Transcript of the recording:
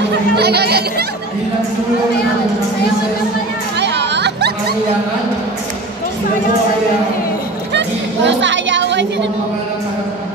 Bilang tulong ng ating mga Ay, oo. sa kailangan, sila po ay Sayawan niya. upang.